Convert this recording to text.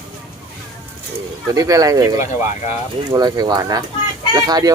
ตัวนี้เป็นอะไรเอ่ย บัวลอยไข่หวานครับ นี่บัวลอยไข่หวานนะ ราคาเดียว